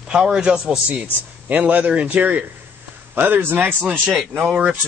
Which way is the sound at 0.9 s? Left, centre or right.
Right.